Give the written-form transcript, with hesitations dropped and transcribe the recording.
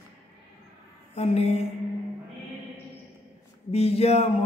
અને બીજામાં.